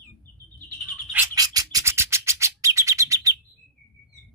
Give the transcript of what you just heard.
(no speech)